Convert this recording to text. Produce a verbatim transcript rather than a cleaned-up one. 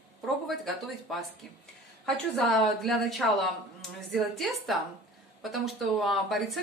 Пробовать готовить паски. Хочу за, для начала сделать тесто, потому что по рецепту